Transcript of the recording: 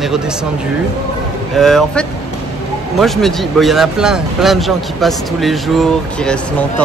On est redescendu. En fait, moi je me dis, bon, il y en a plein, plein de gens qui passent tous les jours, qui restent longtemps.